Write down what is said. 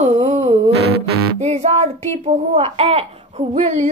These are the people who are at, who really.